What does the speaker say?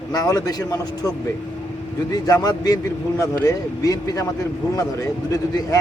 না হলে দেশের মানুষ ঠকবে। যদি জামাত বিএনপির ভুল না ধরে, বিএনপি জামাতের ভুল না ধরে, দুটো যদি এক।